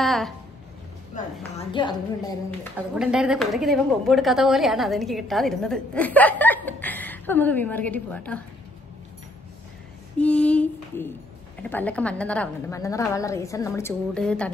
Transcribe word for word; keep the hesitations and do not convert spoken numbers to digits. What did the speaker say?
ഭാഗ്യം അതുകൂടെ ഉണ്ടായിരുന്നത്, അതുകൂടെ ഉണ്ടായിരുന്ന കുതിരയ്ക്ക് ദൈവം കൊമ്പ് കൊടുക്കാത്ത പോലെയാണ് അതെനിക്ക് കിട്ടാതിരുന്നത്. അപ്പൊ നമുക്ക് മീൻ മാർക്കറ്റിൽ പോവാട്ടോ. ഈ എന്റെ പല്ലൊക്കെ മഞ്ഞ നിറാവുന്നുണ്ട്. മഞ്ഞ നിറാവാനുള്ള റീസൺ നമ്മൾ ചൂട് തണുപ്പ്.